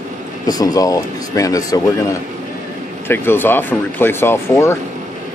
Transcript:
This one's all expanded, so we're gonna take those off and replace all four.